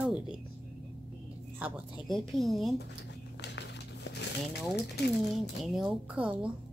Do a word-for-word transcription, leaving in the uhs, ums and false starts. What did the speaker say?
It. I will take a pen, any old pen, any old color.